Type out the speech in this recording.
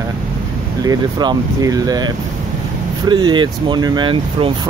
Leder fram till frihetsmonument från.